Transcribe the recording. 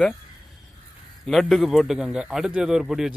லட்டுக்கு போட்டுக்கோங்க. அடுத்து ஏதோ ஒரு பொடி வச்சு.